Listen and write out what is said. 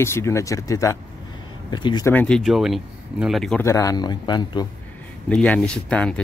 Di una certa età, perché giustamente i giovani non la ricorderanno, in quanto negli anni 70 e